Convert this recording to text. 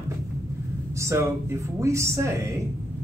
So if we say